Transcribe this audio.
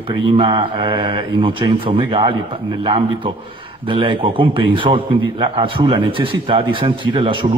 Prima Innocenzo Megali nell'ambito dell'equo compenso, quindi sulla necessità di sancire la soluzione.